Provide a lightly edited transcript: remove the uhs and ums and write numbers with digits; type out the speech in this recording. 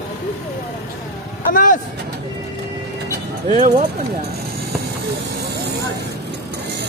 ஏ ஓப்பன்யா.